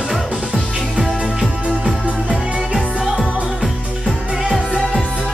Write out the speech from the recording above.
그녀를 그 누구도 내게서 빼앗아갈 수.